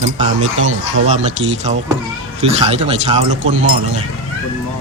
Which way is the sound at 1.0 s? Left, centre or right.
Centre.